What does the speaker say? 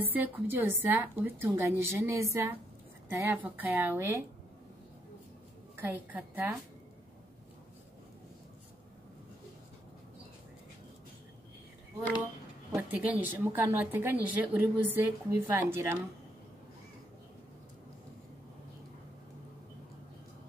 Umaze kubyoza ubitunganyije neza, fata ya avoka yawe ukayikata. Wateganyije mu kantu wateganyije uri buze kubivangiramo.